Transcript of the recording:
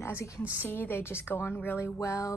As you can see, they just go on really well.